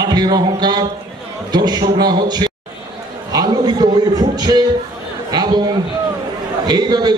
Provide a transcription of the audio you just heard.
মাঠের অহংকার, দর্শকরা হচ্ছে আলোকিত হয়ে ফুটছে এবং এইভাবে।